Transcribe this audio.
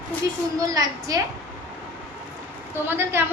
খুবই সুন্দর লাগছে। তোমাদের কেমন?